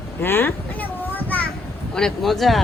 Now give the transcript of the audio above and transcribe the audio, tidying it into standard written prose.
হ্যাঁ, অনেক মজা।